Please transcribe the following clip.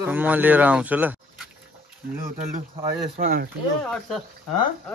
म लिएर आउँछु ल। लु त लु, यसमा।